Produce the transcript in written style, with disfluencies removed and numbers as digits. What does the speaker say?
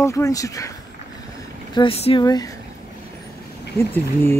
Балкончик красивый. И дверь.